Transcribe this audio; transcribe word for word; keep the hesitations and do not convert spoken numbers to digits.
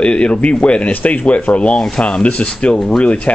It, it'll be wet, and it stays wet for a long time. This is still really tacky.